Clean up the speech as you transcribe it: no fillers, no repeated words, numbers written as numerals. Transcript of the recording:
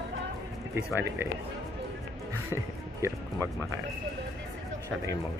It is what it is. Hirap ko magmahal. Siya na yung mga